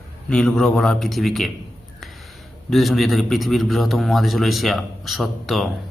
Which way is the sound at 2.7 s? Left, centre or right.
Centre.